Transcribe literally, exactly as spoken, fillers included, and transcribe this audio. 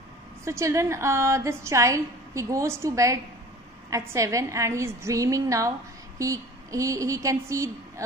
So children, uh, this child, he goes to bed at seven and he is dreaming now. He, he, he can see.